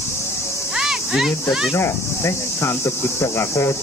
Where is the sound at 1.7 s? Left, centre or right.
Left.